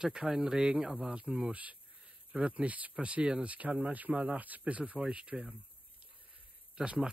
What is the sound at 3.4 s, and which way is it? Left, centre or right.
Speech, right.